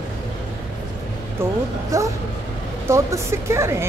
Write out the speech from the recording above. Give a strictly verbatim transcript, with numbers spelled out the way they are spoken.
Toda, toda se querendo.